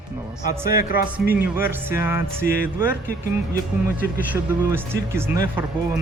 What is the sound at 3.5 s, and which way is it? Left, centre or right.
Speech, centre.